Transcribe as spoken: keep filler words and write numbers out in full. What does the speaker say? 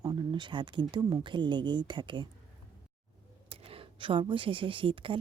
অনন্য স্বাদ কিন্তু মুখে লেগেই থাকে। সর্বশেষে শীতকাল।